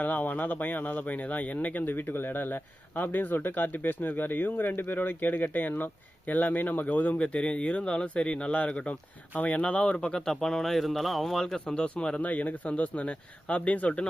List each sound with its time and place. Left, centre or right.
0.0 s speech: left
7.3 s speech: left
10.2 s speech: centre
12.2 s speech: left